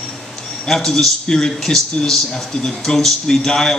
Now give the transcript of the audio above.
After the spirit kissed us, after the ghostly dial.